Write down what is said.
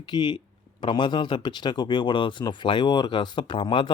ప్రమాదాలు తప్పించడానికి ఉపయోగపడవలసిన ఫ్లైఓవర్ కాస్త ప్రమాదాలు.